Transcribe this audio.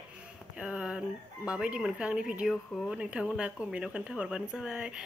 माबायदि मोनखो आंनि भिडिअखौ नोंथांमोना कमेन्टआव खोन्थाहरबानो जाबाय।